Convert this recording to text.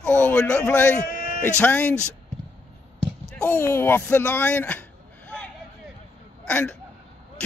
Oh, lovely. It's Haynes. Oh, off the line. And